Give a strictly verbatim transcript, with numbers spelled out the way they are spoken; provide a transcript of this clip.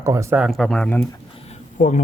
ก่อสร้างประมาณนั้น พวก